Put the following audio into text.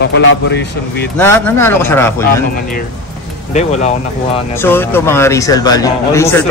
Collaboration with Nanalo ko sa raffle yan? Manier. Hindi, wala akong nakuha na. So ito mga resale value, Almost resale.